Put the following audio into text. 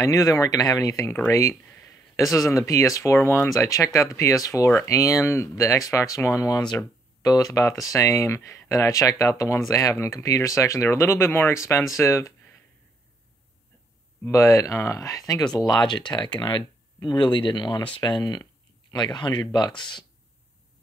I knew they weren't going to have anything great. This was in the PS4 ones. I checked out the PS4 and the Xbox One ones. They're both about the same. Then I checked out the ones they have in the computer section. They're a little bit more expensive, but I think it was Logitech, and I really didn't want to spend like $100.